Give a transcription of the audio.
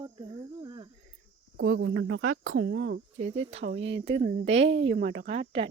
Kuv hnov hnov qab khoom ces tej thaum twb ntev yus mam rov qab ras.